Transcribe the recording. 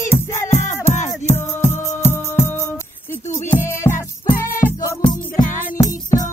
Se alaba a Dios. Si tuvieras fe como un granito.